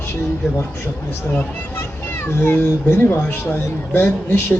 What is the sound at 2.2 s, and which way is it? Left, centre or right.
Speech, left.